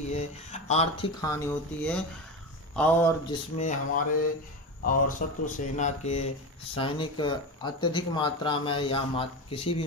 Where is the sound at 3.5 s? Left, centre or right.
Left.